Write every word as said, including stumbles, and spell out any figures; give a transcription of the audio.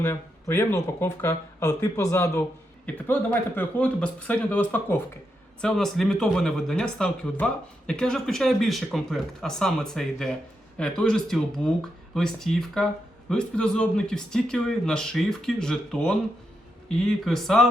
Приємна упаковка, арти позаду. І тепер давайте переходити безпосередньо до розпаковки. Це у нас лімітоване видання Stalker два, яке вже включає більший комплект, а саме це йде е, той же steelbook, листівка, лист від розробників, стікери, нашивки, жетон і кресало.